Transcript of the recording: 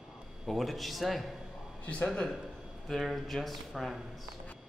Well, what did she say? She said that they're just friends.